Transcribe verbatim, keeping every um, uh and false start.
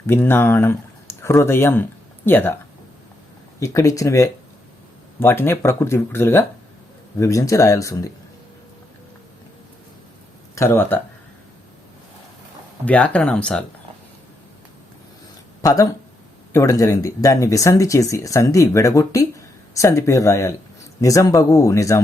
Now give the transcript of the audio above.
విన్నాణం, హృదయం, యథ. ఇక్కడ ఇచ్చినవే వాటినే ప్రకృతి వికృతులుగా విభజించి రాయాల్సి ఉంది. తర్వాత వ్యాకరణాంశాలు. పదం ఇవ్వడం జరిగింది. దాన్ని విసంధి చేసి, సంధి విడగొట్టి సంధి పేరు రాయాలి. నిజంబగు నిజం.